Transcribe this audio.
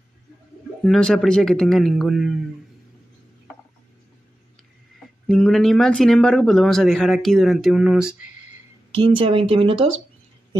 No se aprecia que tenga ningún animal. Sin embargo, pues lo vamos a dejar aquí durante unos 15 a 20 minutos.